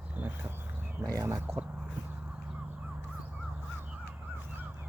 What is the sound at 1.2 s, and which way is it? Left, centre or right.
Speech, right.